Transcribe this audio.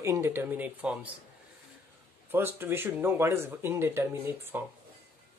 Indeterminate forms. First, we should know what is indeterminate form.